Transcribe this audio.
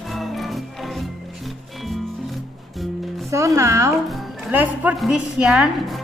So now let's put this yarn.